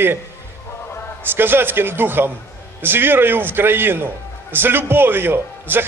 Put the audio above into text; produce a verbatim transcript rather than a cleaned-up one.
З козацьким духом, з вірою в країну, з любов'ю.